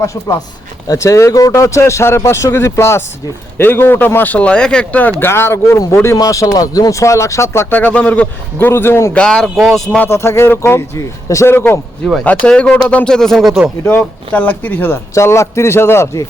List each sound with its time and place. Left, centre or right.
0.0 s a man's voice: left; by 5.1 s centre
5.2 s a man's voice: left
6.1 s a man's voice: left
7.7 s speech: centre
9.1 s speech: centre
9.4 s speech: centre
10.1 s a man's voice: left
12.2 s speech: centre
13.1 s speech: centre
13.8 s speech: left
15.1 s a man's voice: left